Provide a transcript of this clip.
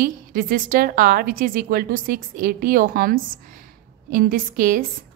Resistor R, which is equal to 680 ohms in this case.